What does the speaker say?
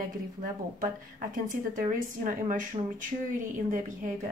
Negative level. But I can see that there is, you know, emotional maturity in their behavior.